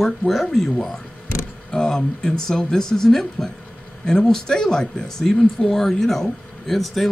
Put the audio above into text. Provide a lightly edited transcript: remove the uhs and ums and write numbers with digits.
Work wherever you are. And so this is an implant, and it will stay like this, even for, you know, it'll stay.